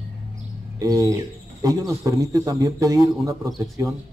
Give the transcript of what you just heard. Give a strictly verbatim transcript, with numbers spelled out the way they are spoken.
Eh, ello nos permite también pedir una protección.